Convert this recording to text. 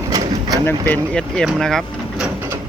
อันยังเป็น SM นะครับ